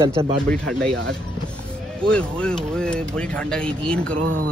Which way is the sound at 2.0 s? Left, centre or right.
Centre.